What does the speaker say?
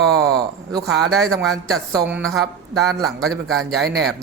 ลูกค้าได้ทำการจัดทรงนะครับ ด้านหลังก็จะเป็นการย้ายแหนบ